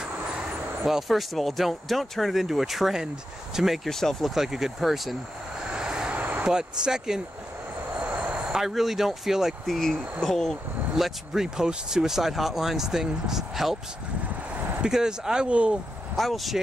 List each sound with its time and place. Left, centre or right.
0.8 s speech: centre
3.9 s speech: centre
4.3 s speech: centre
5.7 s vehicle: centre
6.1 s vehicle: right
6.5 s speech: centre
8.0 s vehicle: centre
8.5 s speech: centre
9.7 s speech: centre
11.0 s speech: centre
14.9 s speech: centre
16.2 s speech: centre